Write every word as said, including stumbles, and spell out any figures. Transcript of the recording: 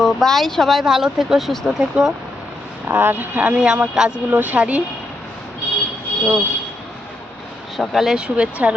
By, সবাই ভালো থেকো, সুস্থ থেকো। আর আমি আমার কাজগুলো সারি। তো সকালে শুভেচ্ছা।